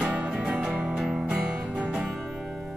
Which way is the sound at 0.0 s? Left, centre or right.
Centre.